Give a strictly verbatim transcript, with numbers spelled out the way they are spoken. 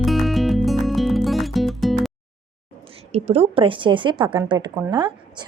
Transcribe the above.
ఇప్పుడు ప్రెస్ చేసి పక్కన పెట్టుకున్న.